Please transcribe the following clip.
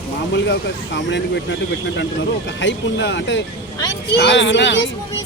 మామూలుగా ఒక కామెడీకి పెట్టినట్టు పెట్టినట్టు అంటున్నారు. ఒక హైప్ ఉన్న అంటే ఆయనకి సీరియస్ మూవీస్.